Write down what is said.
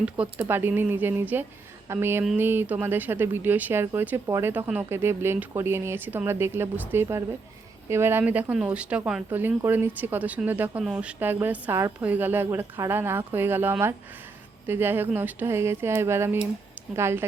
করতে পারিনি নিজে নিজে, আমি এমনি তোমাদের সাথে ভিডিও শেয়ার করেছি, পরে তখন ওকে দিয়ে ব্লেন্ড করিয়ে নিয়েছি, তোমরা দেখলে বুঝতেই পারবে। এবার আমি দেখো নোজটা কন্ট্রোলিং করে নিচ্ছি, কত সুন্দর দেখো নোজটা একবারে শার্প হয়ে গেল, একবারে খাড়া নাক হয়ে গেল আমার। তো যাই হোক নোজটা হয়ে গেছে। এবার আমি গালটা।